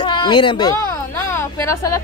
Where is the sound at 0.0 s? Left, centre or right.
Centre.